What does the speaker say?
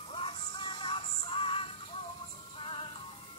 Well, I stand outside closing time.